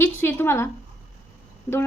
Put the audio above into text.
हीच सुई तुम्हाला दोन.